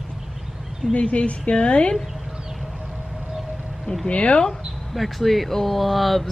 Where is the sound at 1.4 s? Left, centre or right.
Left.